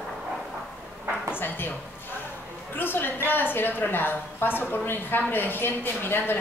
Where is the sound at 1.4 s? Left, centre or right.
Left.